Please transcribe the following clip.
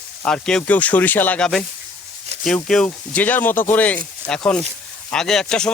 আর কেউ কেউ সরিষা লাগাবে, কেউ কেউ যে যার মতো করে। এখন আগে একটা সময়।